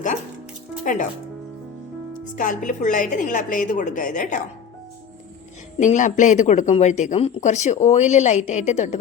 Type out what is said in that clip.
കണ്ടോ, സ്കാൽപ്പിൽ ഫുള്ളായിട്ട് നിങ്ങൾ അപ്ലൈ ചെയ്ത് കൊടുക്കുക ഇത് കേട്ടോ. നിങ്ങൾ അപ്ലൈ ചെയ്ത് കൊടുക്കുമ്പോഴത്തേക്കും കുറച്ച് ഓയിൽ ലൈറ്റായിട്ട് തൊട്ട്.